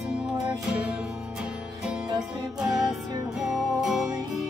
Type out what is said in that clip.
And worship as we bless your holy.